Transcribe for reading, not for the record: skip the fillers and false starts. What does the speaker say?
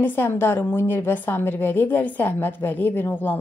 Səhmdarı Munir və Samir Vəliyevlər isə Əhməd Vəliyevin oğlanlarıdır.